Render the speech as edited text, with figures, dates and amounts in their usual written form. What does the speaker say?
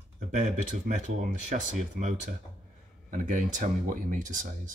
A bare bit of metal on the chassis of the motor, and again, tell me what your meter says.